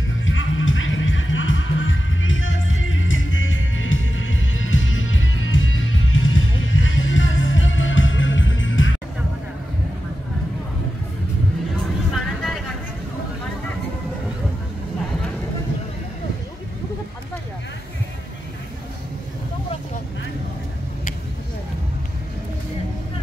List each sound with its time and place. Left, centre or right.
0.2 s music: left